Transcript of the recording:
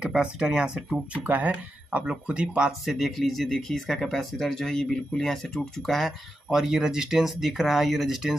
Capacitor यहाँ से टूट चुका है, आप लोग खुद ही पास से देख लीजिए। देखिए इसका कैपेसिटर जो है ये बिल्कुल यहाँ से टूट चुका है और ये रजिस्टेंस दिख रहा है, ये रजिस्टेंस।